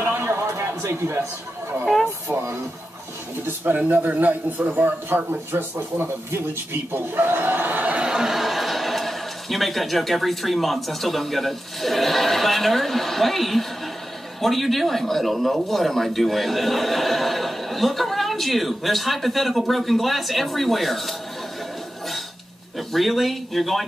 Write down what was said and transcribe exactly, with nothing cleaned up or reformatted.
Put on your hard hat and safety vest. Oh, fun. I get to spend another night in front of our apartment dressed like one of the village people. You make that joke every three months. I still don't get it. Leonard, wait. What are you doing? I don't know. What am I doing? Look around you. There's hypothetical broken glass everywhere. Really? You're going